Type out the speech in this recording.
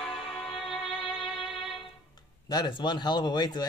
That is one hell of a way to